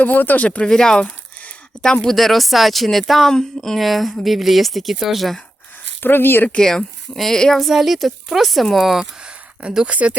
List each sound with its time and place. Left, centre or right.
0.0 s speech: left
0.4 s speech: left
0.7 s speech: centre
1.0 s a sound: left
1.8 s speech: centre
2.0 s speech: centre
3.8 s speech: centre
6.0 s speech: left
6.6 s speech: centre
7.6 s speech: centre
9.2 s a sound: right
9.8 s speech: right